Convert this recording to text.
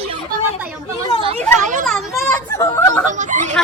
이거 아무도 안 받아줘.